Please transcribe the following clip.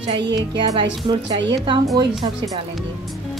चाहिए, क्या rice flour चाहिए, तो हम वो हिसाब से डालेंगे।